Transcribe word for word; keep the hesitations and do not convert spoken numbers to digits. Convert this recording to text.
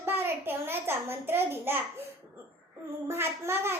भारत ठेवण्याचा मंत्र दिला. महात्मा गांधी.